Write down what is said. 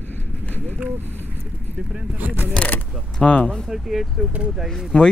ये जो डिफरेंस है ना, ये बनेगा इसका। हाँ। 138 से ऊपर वो जा ही नहीं। वही।